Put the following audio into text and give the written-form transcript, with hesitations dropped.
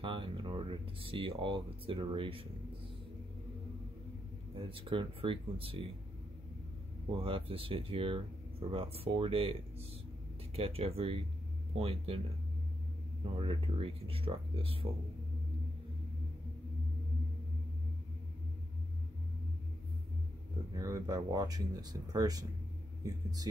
Time in order to see all of its iterations. At its current frequency, we'll have to sit here for about 4 days to catch every point in it in order to reconstruct this fully. But merely by watching this in person, you can see.